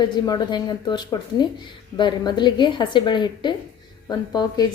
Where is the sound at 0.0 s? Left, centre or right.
Centre.